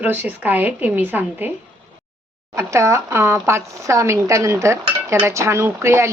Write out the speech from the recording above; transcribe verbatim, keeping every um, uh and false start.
Process काय आहे ते मी सांगते. आता पाच सहा मिनटानंतर त्याला छान उकळी आली.